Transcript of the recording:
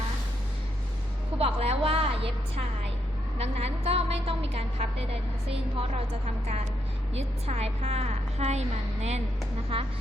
ครูบอกแล้วว่าเย็บชาย ดังนั้นก็ไม่ต้องมีการพับใดๆทั้งสิ้น เพราะเราจะทำการยึดชายผ้าให้มันแน่นนะคะ